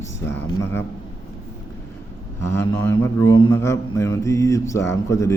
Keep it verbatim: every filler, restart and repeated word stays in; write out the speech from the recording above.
สาม นะครับ ฮานอยมัดรวมนะครับ ในวันที่ ยี่สิบสาม ก็จะ